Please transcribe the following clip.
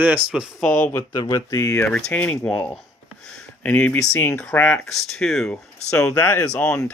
This would fall with the retaining wall, and you'd be seeing cracks too. So that is all.